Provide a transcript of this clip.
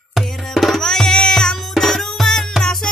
පෙර භවයේ අමුදරුවන්.